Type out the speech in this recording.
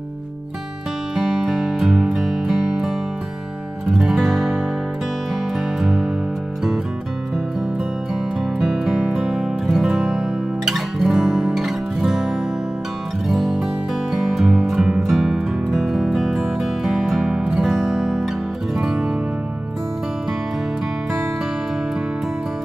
(no speech)